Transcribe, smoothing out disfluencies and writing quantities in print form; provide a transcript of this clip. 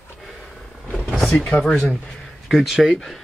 Seat covers in good shape.